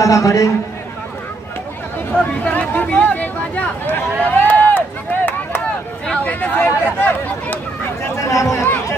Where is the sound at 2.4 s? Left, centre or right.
Centre.